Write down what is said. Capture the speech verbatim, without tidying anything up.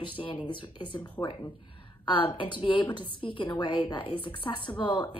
Understanding is, is important, um, and to be able to speak in a way that is accessible.